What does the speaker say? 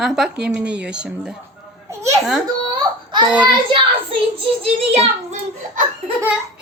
Ha bak yemini yiyor şimdi. Yes Ha? do. Doğru. Alacaksın çişini yaptın.